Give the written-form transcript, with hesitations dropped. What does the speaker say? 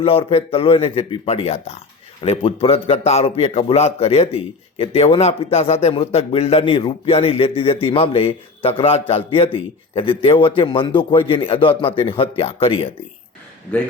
ઉર્ફે તલ્લોઈને ઝડપી પાડ્યા હતા અને પૂછપરછ કરતા આરોપીએ કબૂલાત કરી હતી કે તેઓના પિતા સાથે મૃતક બિલ્ડરની રૂપિયાની લેતી દેતી મામલે તકરાર ચાલતી હતી, તેથી તેઓ વચ્ચે મનદુખ હોય જેની અદાવતમાં તેની હત્યા કરી હતી. ગઈ.